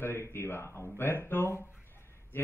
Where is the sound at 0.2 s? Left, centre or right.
Left.